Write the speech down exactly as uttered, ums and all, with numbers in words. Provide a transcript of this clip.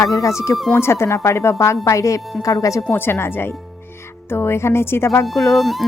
বাঘের কাছে কেউ পৌঁছাতে না পারে বা বাঘ বাইরে কারো কাছে পৌঁছে না যায়। তো এখানে চিতাবাঘগুলো।